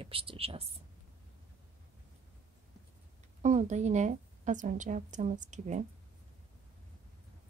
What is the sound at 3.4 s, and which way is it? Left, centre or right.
A woman's voice, right.